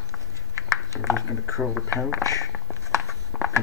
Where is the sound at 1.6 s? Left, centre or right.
Centre.